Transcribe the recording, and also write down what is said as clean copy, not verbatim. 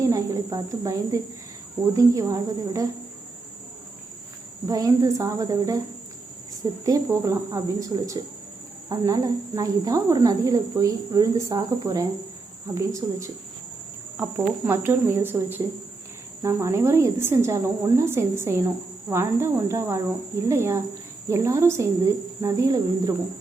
நாய்களை பார்த்து பயந்து ஒதுங்கி வாழ்வதை விட, பயந்து சாவதை விட செத்தே போகலாம் அப்படின்னு சொல்லுச்சு. அதனால் நான் இதான் ஒரு நதியில் போய் விழுந்து சாக போகிறேன் அப்படின்னு சொல்லுச்சு. அப்போது மற்றொரு முயல் சொல்லுச்சு, நாம் அனைவரும் எது செஞ்சாலும் ஒன்றா சேர்ந்து செய்யணும். வாழ்ந்தால் ஒன்றாக வாழ்வோம், இல்லையா எல்லாரும் சேர்ந்து நதியில் விழுந்துருவோம்.